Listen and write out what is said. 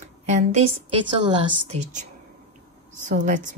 And this is the last stitch. So let's